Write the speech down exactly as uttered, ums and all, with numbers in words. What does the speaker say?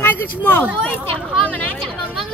ហើយគឺឈ្មោះ អូយទាំងហមណាចាក់មក។